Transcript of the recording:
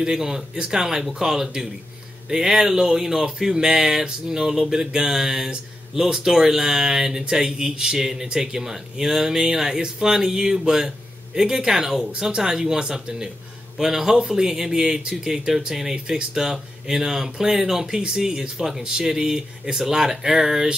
It's kind of like with Call of Duty. They add a little, you know, a few maps, you know, a little bit of guns, a little storyline, and tell you eat shit and then take your money. You know what I mean? Like, it's fun to you, but it get kind of old. Sometimes you want something new. But hopefully in NBA 2K13 they fix stuff. And playing it on PC is fucking shitty. It's a lot of errors.